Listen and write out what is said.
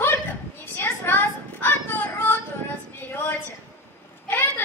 Только не все сразу, а то роту разберете. Это